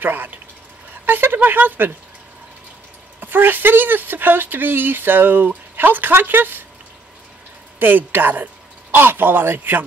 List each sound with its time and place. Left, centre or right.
0.0 s speech: right
3.2 s speech: right
7.8 s speech: right